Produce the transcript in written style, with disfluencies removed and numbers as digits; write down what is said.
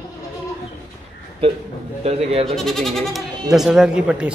तो 10-11 तक दे देंगे। 10,000 की पट्टी।